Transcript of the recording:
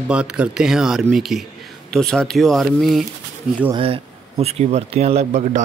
बात करते हैं आर्मी की। तो साथियों, आर्मी जो है उसकी भर्तियां लगभग।